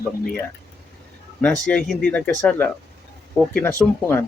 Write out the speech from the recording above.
Niya, na siya'y hindi nagkasala o kinasumpungan.